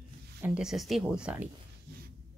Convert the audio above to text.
And this is the whole sari.